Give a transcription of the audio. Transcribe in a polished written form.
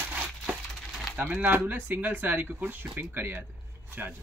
தமிழ்நாடுல சிங்கிள் சாரீக்கு கூட ஷிப்பிங் கிடையாது சார்ஜஸ்.